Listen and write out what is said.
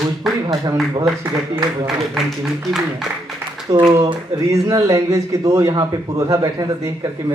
भोजपुरी भाषा में बहुत अच्छी गति है, भोजपुरी अध्ययन की भी है। तो रीजनल लैंग्वेज के दो यहाँ पे पुरोधा बैठे हैं, तो देख करके।